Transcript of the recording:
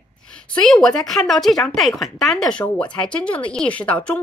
所以我在看到这张贷款单的时候，我才真正的意识到中。